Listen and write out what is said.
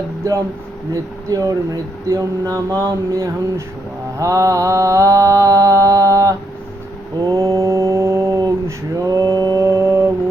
ভদ্রম মৃত্যুর্মৃত্যুম নমাম্যহং স্বাহা। ওং।